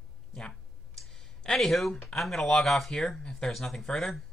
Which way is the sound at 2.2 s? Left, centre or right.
Centre.